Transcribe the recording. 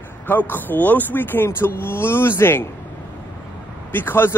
How close we came to losing because